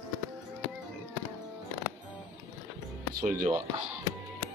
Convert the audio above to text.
それでは。